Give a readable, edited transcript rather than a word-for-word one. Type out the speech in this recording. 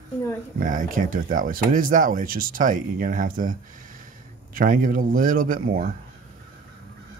No, I can't. Nah, you can't do it that way. So it is that way. It's just tight. You're going to have to try and give it a little bit more.